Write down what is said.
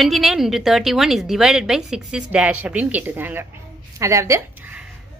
29 into 31 is divided by 6 is dash அப்படின்னு கேட்டிருக்காங்க. அதாவது